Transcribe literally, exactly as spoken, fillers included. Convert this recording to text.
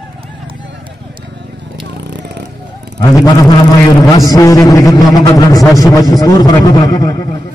അതിമനോഹരമായ ഒരു വാശിയേറിയ ക്രിക്കറ്റ് മാമാങ്കത്തിനാണ് സാക്ഷ്യം വഹിച്ച സ്കോർ പറയുന്നത്.